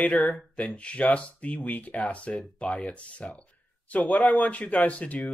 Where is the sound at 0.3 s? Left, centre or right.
Left.